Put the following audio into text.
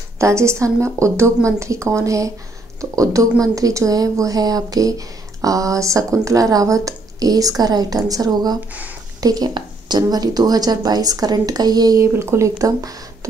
राजस्थान में उद्योग मंत्री कौन है? तो उद्योग मंत्री जो है वो है आपके शकुंतला रावत, ये इसका राइट आंसर होगा। ठीक है, जनवरी 2022 करंट का ही है ये बिल्कुल एकदम। तो